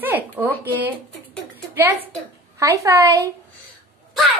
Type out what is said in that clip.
Okay. Priyansh, high five.